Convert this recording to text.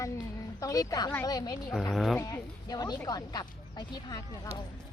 ต้องรีบกลับก็เลยไม่มีโอกาสแวะเดี๋ยววันนี้ก่อนกลับไปที่พักเดี๋ยวเรา